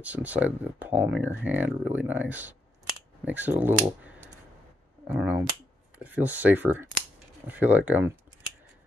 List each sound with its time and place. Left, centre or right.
0.0 s speech: centre